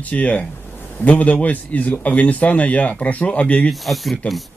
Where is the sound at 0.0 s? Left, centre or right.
Left.